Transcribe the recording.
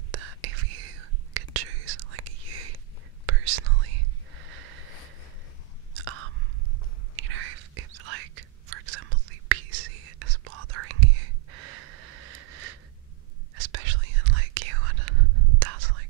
That if you could choose, like you personally, if like, for example, the PC is bothering you, especially in like you and that's like.